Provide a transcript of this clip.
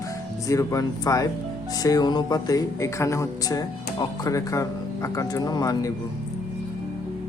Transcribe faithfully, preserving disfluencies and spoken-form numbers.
Zero point five, সেই অনুপাতেই এখানে হচ্ছে অক্ষরেখার আঁকার জন্য মান নিব।